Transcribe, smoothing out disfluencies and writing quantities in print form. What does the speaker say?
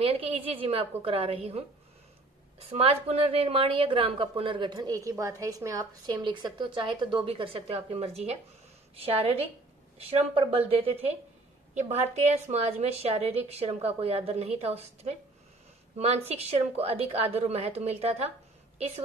यानी कि easy easy मैं आपको करा रही हूँ। समाज पुनर्निर्माण या ग्राम का पुनर्गठन एक ही बात है, इसमें आप सेम लिख सकते हो, चाहे तो दो भी कर सकते हो, आपकी मर्जी है। शारीरिक श्रम पर बल देते थे। ये भारतीय समाज में शारीरिक श्रम का कोई आदर नहीं था उसमें। मानसिक श्रम को अधिक आदर और महत्व मिलता था। इस